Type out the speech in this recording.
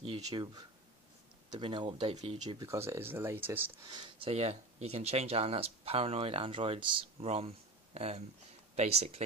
YouTube, there'll be no update for YouTube because it is the latest. So yeah, you can change that, and that's ParanoidAndroid's ROM basically.